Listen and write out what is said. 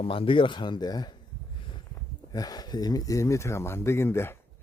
만득이라 하는데, 이 밑에가 만득인데.